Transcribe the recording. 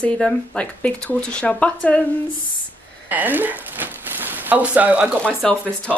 See them, like big tortoiseshell buttons. And also I got myself this top.